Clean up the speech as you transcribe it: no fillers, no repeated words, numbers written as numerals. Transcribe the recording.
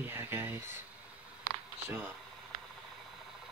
Yeah, guys. So.